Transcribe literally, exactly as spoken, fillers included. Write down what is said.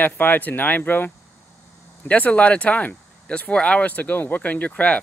At five to nine, bro. That's a lot of time. That's four hours to go and work on your craft.